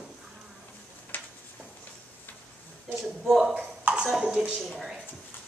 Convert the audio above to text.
There's a book. It's not the dictionary.